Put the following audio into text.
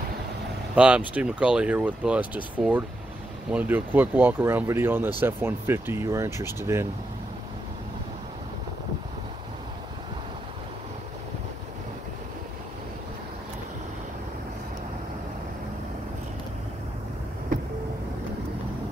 Hi, I'm Steve McCauley here with Bill Estes Ford. I want to do a quick walk around video on this F-150 you are interested in.